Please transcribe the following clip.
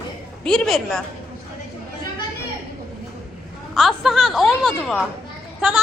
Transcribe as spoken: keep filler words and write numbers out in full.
Bir bir mi? Aslıhan olmadı mı? Tamam.